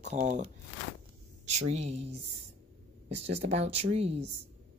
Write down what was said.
Called Trees. It's just about trees.